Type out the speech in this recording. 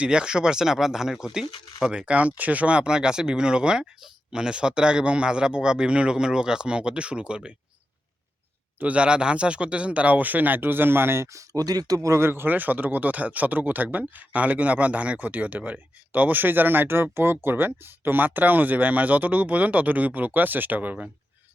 100% আপনার ধানের ক্ষতি হবে, কারণ সে সময় আপনার গাছে বিভিন্ন রকমের মানে ছত্রাক এবং মাজরা পোকা বিভিন্ন রকমের রোগ আক্রমণ করতে শুরু করবে। তো যারা ধান চাষ করতেছেন তারা অবশ্যই নাইট্রোজেন মানে অতিরিক্ত প্রয়োগের ফলে সতর্ক থাকবেন, নাহলে কিন্তু আপনার ধানের ক্ষতি হতে পারে। তো অবশ্যই যারা নাইট্রোজেন প্রয়োগ করবেন তো মাত্রা অনুযায়ী মানে যতটুকু প্রয়োজন ততটুকু প্রয়োগ করার চেষ্টা করবেন।